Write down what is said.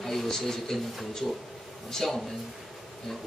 有时候就跟人合作，像我们。